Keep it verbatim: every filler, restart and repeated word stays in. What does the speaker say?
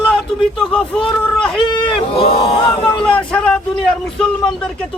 তুমি তো গফুরুর রহিম। ও মাওলা, সারা দুনিয়ার মুসলমানদেরকে তুমি।